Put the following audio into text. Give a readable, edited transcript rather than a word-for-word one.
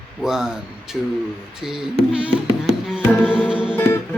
One, two, three.